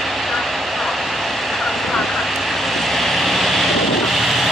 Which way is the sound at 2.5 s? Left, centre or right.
Centre.